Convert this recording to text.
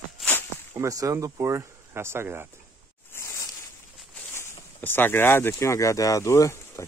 Começando por essa grade. Essa grade aqui é uma grade aeradora, tá.